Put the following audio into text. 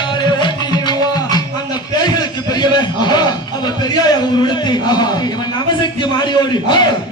அந்த பேய்களுக்கு பெரியவன் அவன் பெரியாயாக உருவெடுத்து இவன் நவசக்தி மாறியோடு.